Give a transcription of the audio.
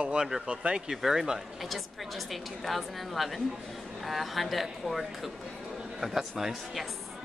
Wonderful. Thank you very much. I just purchased a 2011 Honda Accord Coupe. Oh, that's nice. Yes.